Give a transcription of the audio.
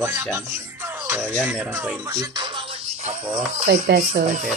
Yan. So, yan, meron 20. Tapos, 5 pesos. 5.